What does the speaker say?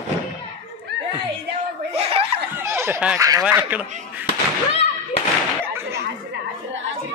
ఎక్కడ?